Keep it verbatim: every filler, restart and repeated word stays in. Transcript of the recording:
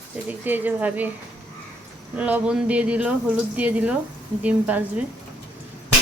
এদিক দিয়ে যে ভাবি লবণ দিয়ে দিল, হলুদ দিয়ে দিল, ডিম ভাজবে।